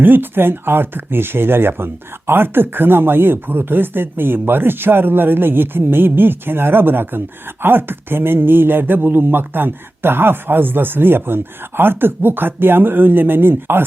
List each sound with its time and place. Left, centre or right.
0.0 s speech: right